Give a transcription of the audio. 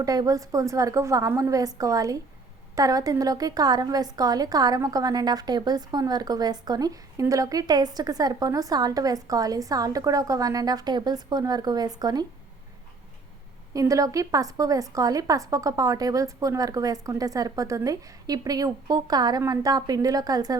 Table spoons వరకు వామును వేసుకోవాలి. తర్వాత ఇందులోకి కారం వేసుకోవాలి. కారం ఒక 1.5 టేబుల్ స్పూన్ వరకు వేసుకొని ఇందులోకి టేస్ట్కి సరిపోను సాల్ట్ వేసుకోవాలి. సాల్ట్ కూడా ఒక 1.5 టేబుల్ స్పూన్ వరకు వేసుకొని ఇందులోకి పసుపు వేసుకోవాలి. పసుపు ఒక పావు టేబుల్ స్పూన్ వరకు వేసుకుంటే సరిపోతుంది. ఇప్పుడు ఈ ఉప్పు కారం అంతా ఆ పిండిలో కలిసే